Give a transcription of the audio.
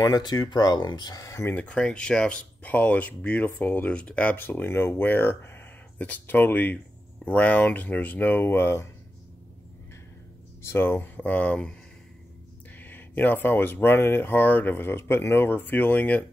One of two problems. I mean, the crankshaft's polished beautiful. There's absolutely no wear. It's totally round. There's no, you know, if I was running it hard, if I was putting over fueling it,